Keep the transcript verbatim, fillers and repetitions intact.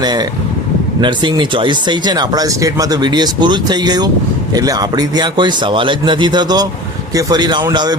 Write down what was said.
ને નર્સિંગની ચોઈસ થઈ છે ને આપણા સ્ટેટમાં તો બીડીએસ પૂરું જ થઈ ગયું, એટલે આપણી ત્યાં કોઈ સવાલ જ નથી થતો કે ફરી રાઉન્ડ આવે.